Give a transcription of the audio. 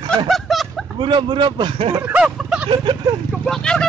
Burup, burup. Kebakar.